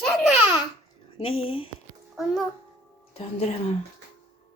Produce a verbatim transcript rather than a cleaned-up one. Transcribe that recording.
Neyi? Onu. Döndüremem.